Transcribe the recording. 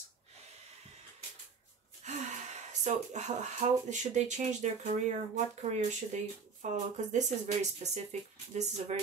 So how should they change their career? What career should they follow? Because this is very specific. This is a very